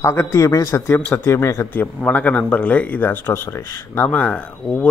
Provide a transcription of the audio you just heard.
அகத்தியமே சத்தியம், சத்தியமே அகத்தியம். வணக்க நண்பர்களே, இது அஸ்ட்ரோ சுரேஷ். நாம் ஒவ்வொரு